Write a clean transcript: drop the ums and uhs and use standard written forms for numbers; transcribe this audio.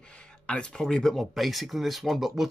And it's probably a bit more basic than this one, but we'll